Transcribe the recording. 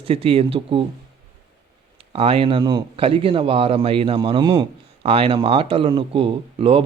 స్థితి ఎందుకు? ఆయనను కలిగిన వారమైన మనము ఆయన మాటలకు.